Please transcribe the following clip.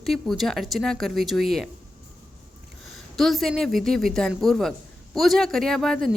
પૂજા અર્ચના કરવી જોઈએ. તુલસીને વિધિ વિધાનપૂર્વક પૂજા કર્યા બાદ.